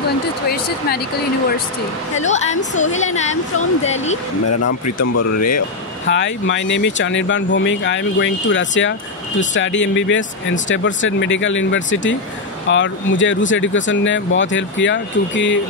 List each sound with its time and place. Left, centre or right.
0.5 s speech: left
2.1 s a woman's voice: left
4.5 s speech: left
6.0 s speech: left